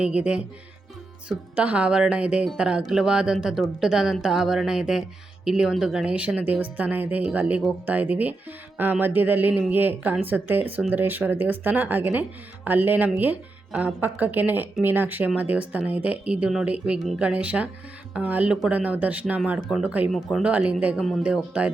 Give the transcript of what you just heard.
ಹೇಗಿದೆ, ಸುತ್ತ ಆವರಣ ಇದೆ. ಈ ಥರ ಅಗಲವಾದಂಥ ದೊಡ್ಡದಾದಂಥ ಆವರಣ ಇದೆ. ಇಲ್ಲಿ ಒಂದು ಗಣೇಶನ ದೇವಸ್ಥಾನ ಇದೆ. ಈಗ ಅಲ್ಲಿಗೆ ಹೋಗ್ತಾ ಇದ್ದೀವಿ. ಮಧ್ಯದಲ್ಲಿ ನಿಮಗೆ ಕಾಣಿಸುತ್ತೆ ಸುಂದರೇಶ್ವರ ದೇವಸ್ಥಾನ. ಹಾಗೆಯೇ ಅಲ್ಲೇ ನಮಗೆ ಪಕ್ಕಕ್ಕೇ ಮೀನಾಕ್ಷಿ ಅಮ್ಮ ದೇವಸ್ಥಾನ ಇದೆ. ಇದು ನೋಡಿ ಗಣೇಶ. ಅಲ್ಲೂ ಕೂಡ ನಾವು ದರ್ಶನ ಮಾಡಿಕೊಂಡು ಕೈ ಮುಕ್ಕೊಂಡು ಅಲ್ಲಿಂದ ಈಗ ಮುಂದೆ ಹೋಗ್ತಾ ಇದ್ದೀವಿ.